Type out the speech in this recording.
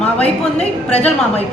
మా వైపు ఉంది, ప్రజలు మా వైపు.